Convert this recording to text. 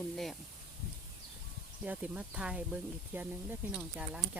แล้ว เดี๋ยวติมาถ่ายให้เบิ่งอีกเทื่อนึงเด้อพี่น้องจ้าหลังจาก